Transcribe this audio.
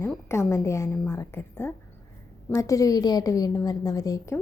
Comment ചെയ്യാനും മറക്കരുത്. മറ്റൊരു വീഡിയോ ആയിട്ട് വീണ്ടും വരുന്നവരേക്കും.